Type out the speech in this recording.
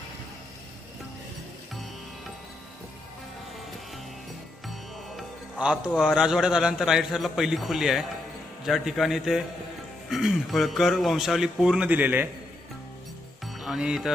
आत राजवाड्यात आल्यानंतर राईट साईडला पहिली खोली आहे, ज्या ठिकाणी ते होळकर वंशावली पूर्ण दिलेले आहे. आणि इथं.